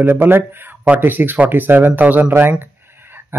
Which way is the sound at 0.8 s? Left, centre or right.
Right.